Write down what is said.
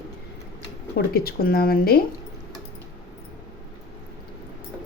ఉడికించుకుందామండి.